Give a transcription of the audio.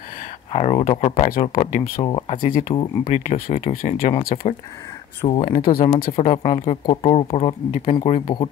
আৰু ডগৰ প্ৰাইজৰ ওপৰত দিম। চ' আজি যিটো ব্ৰিড লৈছোঁ, এইটো হৈছে জাৰ্মান চেফাৰ্ড। চ' এনেইতো জাৰ্মান চেফাৰ্ডৰ আপোনালোকে কোটৰ ওপৰত ডিপেণ্ড কৰি বহুত।